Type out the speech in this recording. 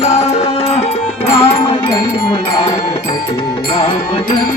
राम जन्मला ग सखे, राम.